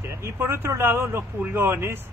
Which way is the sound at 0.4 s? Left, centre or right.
Right.